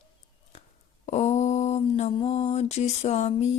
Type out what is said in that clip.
ओम नमो जी स्वामी.